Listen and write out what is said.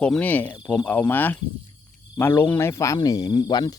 ผมนี่ ผมเอามาลงในฟาร์มนี่ วัน